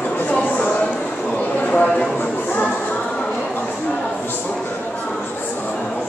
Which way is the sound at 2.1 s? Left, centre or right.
Left.